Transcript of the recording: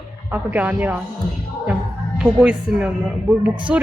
아, 그게 아니라 그냥 보고 있으면 목소리.